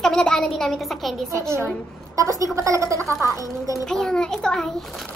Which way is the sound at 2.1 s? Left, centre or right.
Right.